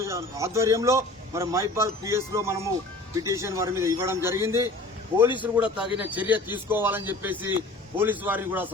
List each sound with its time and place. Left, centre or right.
0.0 s a man's voice: centre
5.5 s a man's voice: centre